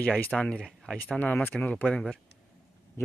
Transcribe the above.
Y ahí están, mire, ahí están, nada más que no lo pueden ver.